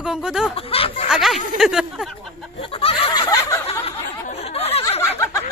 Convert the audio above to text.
Kongko do. Agai.